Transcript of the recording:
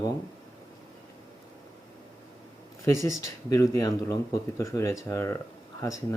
এবং ফ্যাসিস্ট বিরোধী আন্দোলন, পতিত স্বৈরাচার হাসিনা।